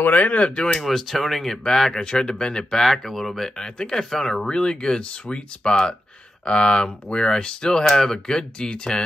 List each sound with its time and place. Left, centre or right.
0.0 s speech: left
0.4 s speech: left
0.7 s speech: centre
2.0 s speech: centre
2.8 s speech: centre; by 9.0 s left